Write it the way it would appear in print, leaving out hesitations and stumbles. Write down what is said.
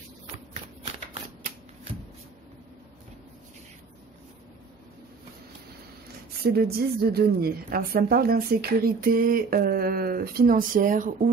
C'est le 10 de denier. Alors ça me parle d'insécurité financière ou